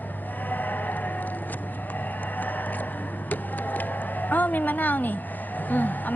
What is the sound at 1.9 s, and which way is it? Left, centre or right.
Vehicle, left.